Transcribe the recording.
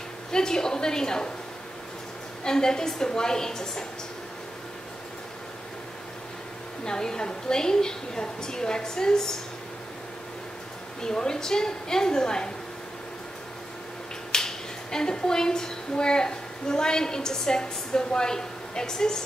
That you already know, and that is the y-intercept. Now you have a plane, you have two axes, the origin and the line. And the point where the line intersects the y-axis.